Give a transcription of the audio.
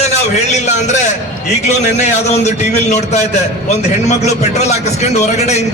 ನಾವು ಹೇಳಲಿಲ್ಲ ಅಂದ್ರೆ, ಈಗ್ಲೂ ನಿನ್ನೆ ಯಾವ್ದೋ ಒಂದು ಟಿವಿಲಿ ನೋಡ್ತಾ ಇದ್ದೆ, ಒಂದು ಹೆಣ್ಮಕ್ಳು ಪೆಟ್ರೋಲ್ ಹಾಕಿಸ್ಕೊಂಡು ಹೊರಗಡೆ ಹಿಂಗ್.